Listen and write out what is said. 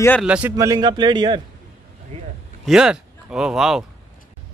Here, Lasith Malinga played here. Here? Oh wow.